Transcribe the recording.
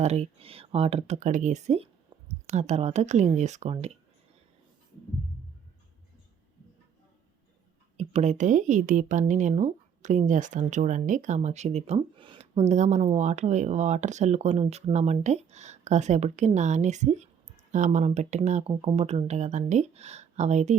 ఒకసారి వాటర్తో కడిగేసి ఆ తర్వాత క్లీన్ చేసుకోండి. ఇప్పుడైతే ఈ దీపాన్ని నేను క్లీన్ చేస్తాను చూడండి. కామాక్షి దీపం ముందుగా మనం వాటర్ చల్లుకొని ఉంచుకున్నామంటే కాసేపటికి నానేసి మనం పెట్టిన కుంకుమ బొట్లు ఉంటాయి కదండి, అవైతే.